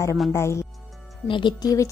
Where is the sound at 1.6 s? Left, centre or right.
Left.